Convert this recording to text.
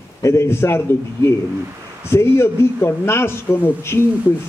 Ed è il sardo di ieri. Se io dico nascono cinque.